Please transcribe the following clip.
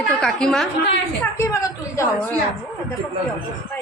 তো কাকিমা। কাকিমাকে তুলতে হবে।